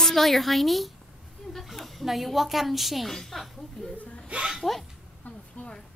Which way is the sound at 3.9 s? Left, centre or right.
Left.